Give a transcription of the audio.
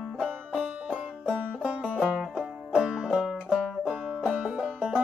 (no speech)